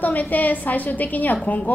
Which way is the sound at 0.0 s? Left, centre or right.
Left.